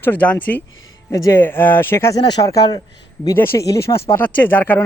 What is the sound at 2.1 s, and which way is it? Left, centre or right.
Speech, left.